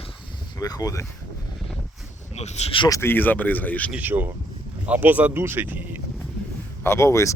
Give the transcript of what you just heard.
Виходить. Ну, що ж ти її забризгаєш? Нічого. Або задушить її, або вискочить.